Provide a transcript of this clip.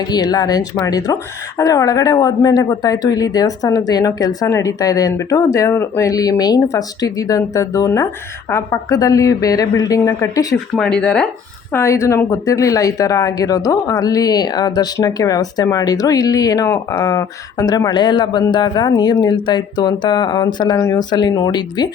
ಎಲ್ಲ ಅರೇಂಜ್ ಮಾಡಿದರು. ಆದರೆ ಒಳಗಡೆ ಹೋದ್ಮೇಲೆ ಗೊತ್ತಾಯಿತು, ಇಲ್ಲಿ ದೇವಸ್ಥಾನದ ಏನೋ ಕೆಲಸ ನಡೀತಾ ಇದೆ ಅಂದ್ಬಿಟ್ಟು. ದೇವರು ಇಲ್ಲಿ ಮೇಯ್ನ್ ಫಸ್ಟ್ ಇದ್ದಿದ್ದಂಥದ್ದನ್ನ ಆ ಪಕ್ಕದಲ್ಲಿ ಬೇರೆ ಬಿಲ್ಡಿಂಗ್ನ ಕಟ್ಟಿ ಶಿಫ್ಟ್ ಮಾಡಿದ್ದಾರೆ. ಇದು ನಮ್ಗೆ ಗೊತ್ತಿರಲಿಲ್ಲ ಈ ಥರ ಆಗಿರೋದು. ಅಲ್ಲಿ ದರ್ಶನಕ್ಕೆ ವ್ಯವಸ್ಥೆ ಮಾಡಿದರು. ಇಲ್ಲಿ ಏನೋ ಅಂದರೆ ಮಳೆ ಎಲ್ಲ ಬಂದಾಗ ನೀರು ನಿಲ್ತಾ ಇತ್ತು ಅಂತ ಒಂದ್ಸಲ ನ್ಯೂಸಲ್ಲಿ ನೋಡಿದ್ವಿ.